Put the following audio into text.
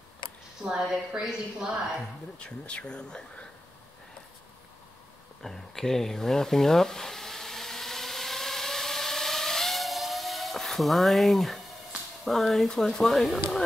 Fly the crazy fly. I'm gonna turn this around. Okay, wrapping up. Flying, flying, flying, flying.